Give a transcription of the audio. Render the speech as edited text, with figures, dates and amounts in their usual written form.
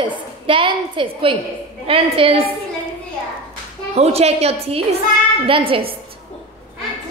Dentist, Queen. Dentist. Who check your teeth? Dentist.